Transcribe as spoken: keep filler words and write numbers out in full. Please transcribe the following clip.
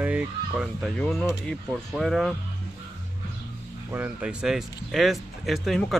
cuarenta y uno y por fuera cuarenta y seis. Es, este mismo